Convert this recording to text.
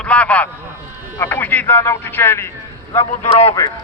Dla was, a później dla nauczycieli, dla mundurowych.